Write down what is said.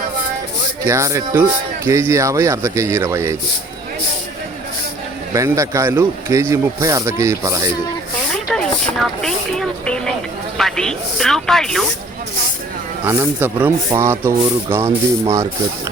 Carrot KG 50, అర్ధ KG 25. బెండకాయలు KG 30, అర్ధ కేజీ 15. స్వీకరించిన పేటిఎం పేమెంట్ 10 రూపాయలు. అనంతపురం పాత ఊరు గాంధీ మార్కెట్.